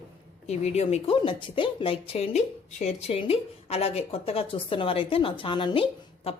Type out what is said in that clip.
ఈ వీడియో మీకు నచ్చితే లైక్ చేయండి, షేర్ చేయండి. అలాగే కొత్తగా చూస్తున్న వారైతే నా ఛానల్ని